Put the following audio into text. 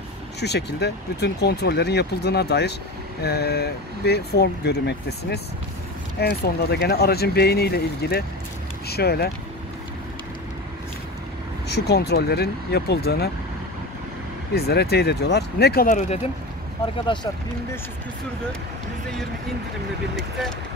Şu şekilde bütün kontrollerin yapıldığına dair bir form görmektesiniz. En sonunda da gene aracın beyniyle ilgili şöyle şu kontrollerin yapıldığını bizlere teyit ediyorlar. Ne kadar ödedim? Arkadaşlar, 1500 küsürdü. %20 indirimle birlikte.